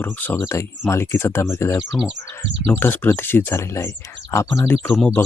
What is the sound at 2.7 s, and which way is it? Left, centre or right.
Speech, left.